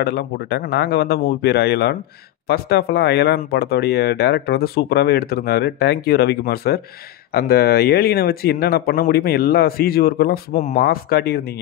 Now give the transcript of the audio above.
எல்லாம் போட்டுட்டாங்க. நாங்கள் வந்த மூவி பேர் அயலான். ஃபர்ஸ்ட் ஹாஃப்லாம் அயலான் படத்தோடைய டேரக்டர் வந்து சூப்பராகவே எடுத்திருந்தார். Thank you Ravikumar sir. அந்த ஏலியனை வச்சு என்னென்ன பண்ண முடியுமோ எல்லா சிஜி ஒர்க்கெல்லாம் சும்மா மாஸ் காட்டியிருந்தீங்க.